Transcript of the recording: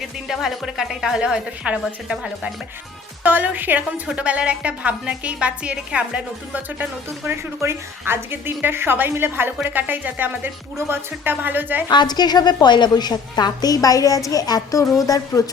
দিনটা ভালো করে কাটাই, তাহলে হয়তো সারা বছরটা ভালো কাটবে। চলো সেরকম ছোটবেলার একটা ভাবনাকেই বাঁচিয়ে রেখে আমরা নতুন বছরটা নতুন করে শুরু করি। আজকের দিনটা সবাই মিলে ভালো করে কাটাই, যাতে আমাদের পুরো বছরটা ভালো যায়। আজকে সবে পয়লা বৈশাখ, তাতেই বাইরে আজকে এত রোদ আর প্রচুর।